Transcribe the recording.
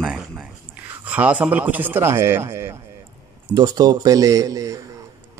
है। ख़ास अमल कुछ इस तरह है दोस्तों, पहले।